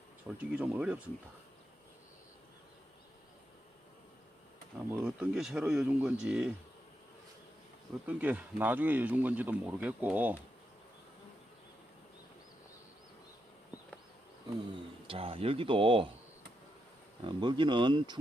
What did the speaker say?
솔직히 좀 어렵습니다. 뭐 어떤 게 새로 여준 건지 어떤 게 나중에 여준 건지도 모르겠고, 자, 여기도 먹이는.